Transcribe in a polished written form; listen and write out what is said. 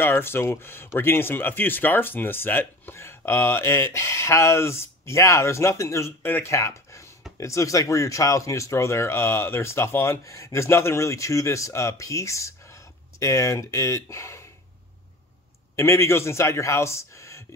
So we're getting a few scarves in this set. It has, yeah, there's nothing, there's a cap. It looks like where your child can just throw their stuff on. There's nothing really to this piece, and it maybe goes inside your house.